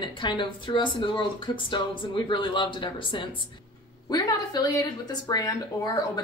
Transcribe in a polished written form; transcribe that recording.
It kind of threw us into the world of cook stoves, and we've really loved it ever since. We're not affiliated with this brand or